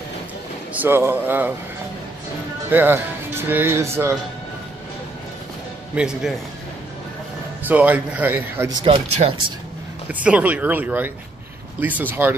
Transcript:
So, yeah, today is an amazing day. So I just got a text. It's still really early, right? Lisa's heart.